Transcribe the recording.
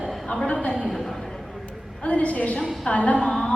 അവിടെ തന്നെ ഇരുന്നോട്ടെ. അതിനുശേഷം തല.